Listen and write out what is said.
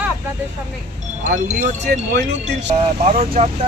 আপনাদের সামনে। আর উনি হচ্ছেন মঈনুদ্দিন। 12 4।